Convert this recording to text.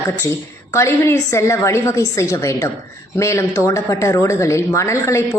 அகற்றி கழிவுநீர் செல்ல வழிவகை செய்ய வேண்டும். மேலும் தோண்டப்பட்ட ரோடுகளில் மணல்களை.